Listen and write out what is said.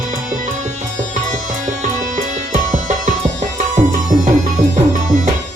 (no speech)